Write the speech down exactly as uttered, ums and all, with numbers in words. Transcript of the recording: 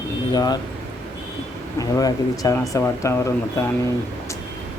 गावात. हे बघा, किती छान असं वातावरण होतं आणि.